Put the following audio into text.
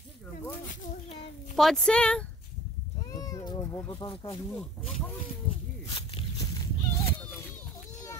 Pode ser. Eu vou botar no carrinho.